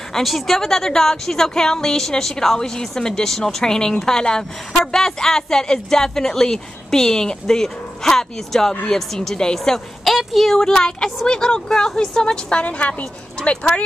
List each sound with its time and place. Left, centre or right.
0.1 s a woman's voice: centre
10.0 s a woman's voice: centre; by 13.8 s left